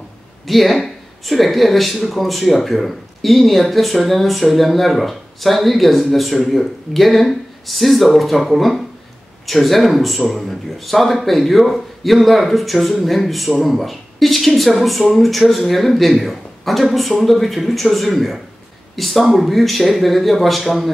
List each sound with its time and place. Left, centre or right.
0.5 s speech: centre